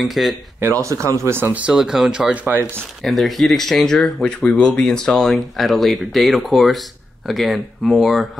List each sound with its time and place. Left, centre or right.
0.0 s speech: centre
0.8 s speech: right
1.7 s speech: centre
2.3 s speech: right
3.0 s speech: centre
4.3 s speech: centre